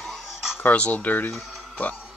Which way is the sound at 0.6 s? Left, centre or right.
Left.